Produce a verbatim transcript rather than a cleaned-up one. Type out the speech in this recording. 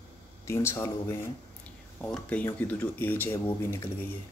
तीन साल हो गए हैं और कईयों की तो जो एज है वो भी निकल गई है।